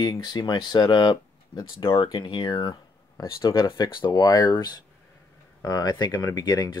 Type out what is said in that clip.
You can see my setup. It's dark in here. I still got to fix the wires. I think I'm going to be getting just